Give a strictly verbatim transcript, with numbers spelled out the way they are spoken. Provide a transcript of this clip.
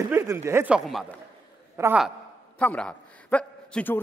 Vermirdim deyə heç oxumadım. Rahat, tam rahat. Və çünki orada